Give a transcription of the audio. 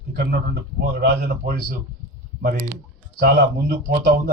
ఇక్కడ ఉన్నటువంటి రాజన్న పోలీసు మరి చాలా ముందుకు పోతా ఉంది.